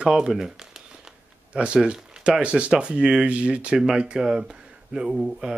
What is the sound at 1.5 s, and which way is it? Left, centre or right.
Speech, centre.